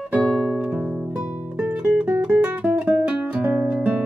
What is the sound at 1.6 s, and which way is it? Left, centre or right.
Music, centre.